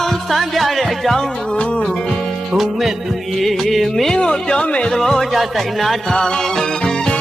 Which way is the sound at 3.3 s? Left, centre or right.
Centre.